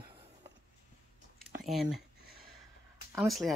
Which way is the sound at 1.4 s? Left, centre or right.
Centre.